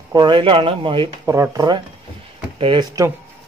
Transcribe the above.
കുഴയിലാണ് പൊറോട്ടയുടെ ടേസ്റ്റും.